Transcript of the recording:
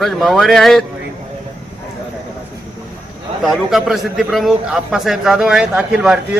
मावारे आहेत, तालुका प्रसिद्धी प्रमुख आप्पासाहेब जाधव आहेत, अखिल भारतीय.